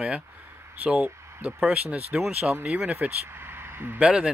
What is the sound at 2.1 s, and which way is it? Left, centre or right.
Speech, centre.